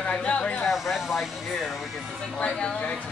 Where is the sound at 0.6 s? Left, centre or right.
Centre.